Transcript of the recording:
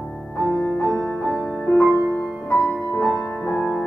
(no speech)